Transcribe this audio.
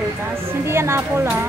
Prutas. Hindi yan apple ah.